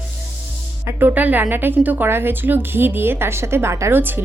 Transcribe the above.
আর total রান্নাটা কিন্তু করা হয়েছিল ঘি দিয়ে, তার সাথে বাটারও ছিল।